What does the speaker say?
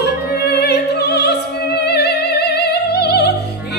Che traspira.